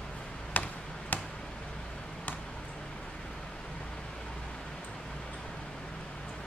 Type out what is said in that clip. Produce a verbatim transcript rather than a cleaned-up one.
(no speech)